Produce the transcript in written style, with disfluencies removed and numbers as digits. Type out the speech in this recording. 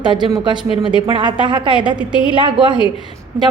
जम्मू काश्मीरमध्ये, पण आता हा कायदा तिथेही लागू आहे.